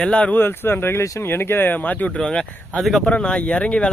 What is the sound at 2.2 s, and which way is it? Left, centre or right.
Speech, centre.